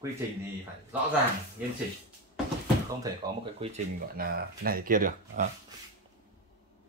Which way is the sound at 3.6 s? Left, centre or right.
Right.